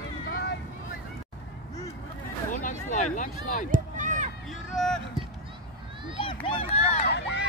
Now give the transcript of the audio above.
Gewoon langs de lijn, langs de lijn.